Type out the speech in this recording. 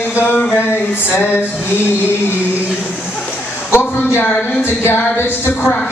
The rain, says he. Go from garden to garbage to crack.